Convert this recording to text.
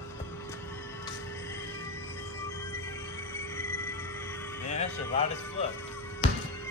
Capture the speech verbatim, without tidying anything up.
Man, that shit loud as fuck.